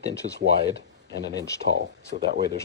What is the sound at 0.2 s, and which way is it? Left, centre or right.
Speech, right.